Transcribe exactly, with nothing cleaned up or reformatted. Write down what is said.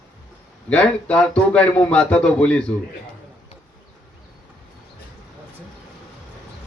ગણ તાર તું ગણ, હું માતા તો ભૂલીશું.